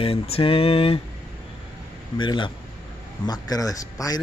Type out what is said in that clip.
Miren la máscara de Spider.